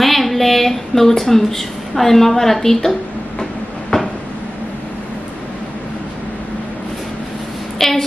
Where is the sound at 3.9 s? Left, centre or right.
Centre.